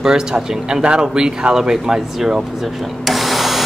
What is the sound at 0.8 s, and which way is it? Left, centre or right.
A man's voice, centre.